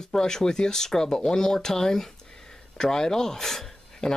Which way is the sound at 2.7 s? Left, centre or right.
Left.